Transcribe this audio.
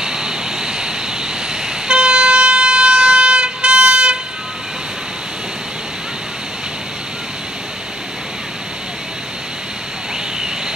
(no speech)